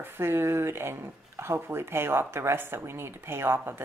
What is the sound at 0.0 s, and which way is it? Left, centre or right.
Speech, right.